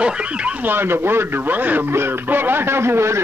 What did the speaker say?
Find a word to rhyme there, Well, I have a word.